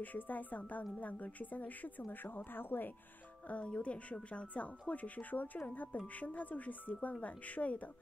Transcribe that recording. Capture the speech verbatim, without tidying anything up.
是在想到你们两个之间的事情的时候，他会，呃，有点睡不着觉，或者是说这个人他本身他就是习惯晚睡的。